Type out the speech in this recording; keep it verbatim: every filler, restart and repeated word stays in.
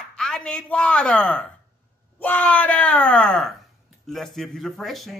I need water. Water. Let's see if he's refreshing.